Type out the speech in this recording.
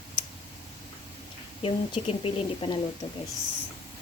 Yung chicken fillet hindi pa naluto, guys.